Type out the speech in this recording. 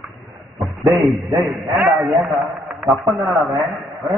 டேய் டேய், ஏன்டா ஏன்டா கப்பன் தானடா அவன்?